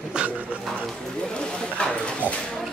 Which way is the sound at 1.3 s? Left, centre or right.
Centre.